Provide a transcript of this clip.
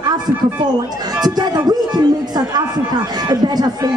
Africa forward. Together we can make South Africa a better place.